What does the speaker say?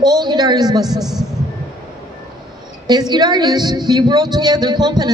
All Güleryüz buses. As Güleryüz, we brought together components.